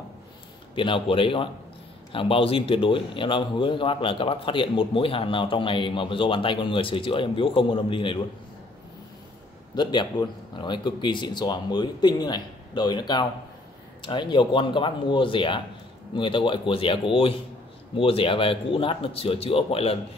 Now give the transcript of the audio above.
Tiền nào của đấy các bác. Hàng bao zin tuyệt đối. Em đã hứa với các bác là các bác phát hiện một mối hàn nào trong này mà do bàn tay con người sửa chữa, em biếu không con âm ly này luôn. Rất đẹp luôn, nói cực kỳ xịn sò, mới tinh như này, đời nó cao. Đấy, nhiều con các bác mua rẻ, người ta gọi của rẻ của ôi, mua rẻ về cũ nát nó sửa chữa gọi là.